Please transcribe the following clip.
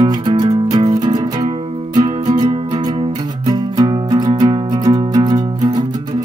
(no speech)